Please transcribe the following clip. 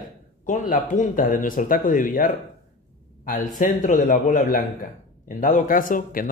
Con la punta de nuestro taco de billar al centro de la bola blanca. En dado caso que no